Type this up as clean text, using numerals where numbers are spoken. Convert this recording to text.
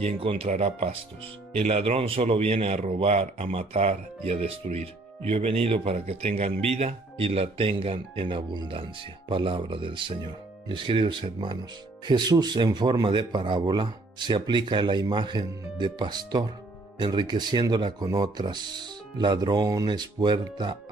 Y encontrará pastos. El ladrón solo viene a robar, a matar y a destruir. Yo he venido para que tengan vida y la tengan en abundancia. Palabra del Señor. Mis queridos hermanos, Jesús en forma de parábola se aplica a la imagen de pastor, enriqueciéndola con otras: ladrones, puerta,